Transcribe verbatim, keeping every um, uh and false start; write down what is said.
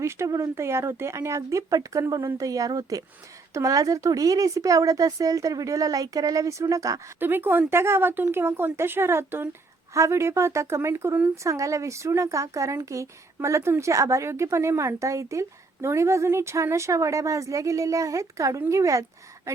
चविष्ट बनून तयार होते आणि अगदी पटकन बनून तयार होते. तुम्हाला जर थोडीही रेसिपी आवडत असेल तर व्हिडिओला लाईक करायला विसरू नका. तुम्ही कोणत्या गावातून किंवा कोणत्या शहरातून हा व्हिडिओ पाहता कमेंट करून सांगायला विसरू नका, कारण की मला तुमचे आभार योग्यपणे मानता येतील. दोन्ही बाजूनी छान अशा वड्या भाजल्या गेलेल्या आहेत, काढून घेऊयात.